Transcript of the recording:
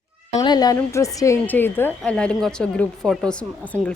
ഞങ്ങളെല്ലാവരും dress change ചെയ്ത് എല്ലാവരും കുറച്ച് ഗ്രൂപ്പ് ഫോട്ടോസും സിംഗിൾ.